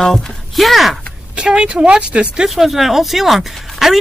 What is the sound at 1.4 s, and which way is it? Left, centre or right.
Speech, right.